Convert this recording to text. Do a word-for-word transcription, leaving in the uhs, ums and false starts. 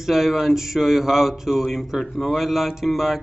I want to show you how to import mobile lighting bug.